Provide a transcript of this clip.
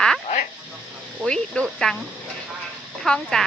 อุ๊ยดุจัง ทองจ๋า